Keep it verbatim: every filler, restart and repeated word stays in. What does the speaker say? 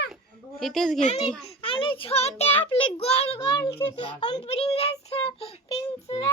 इथेच घेतली. आणि छोटे आपले गोल गोल. पिंजरा. पिंजरा.